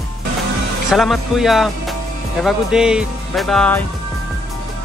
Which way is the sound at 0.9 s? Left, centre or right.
Centre.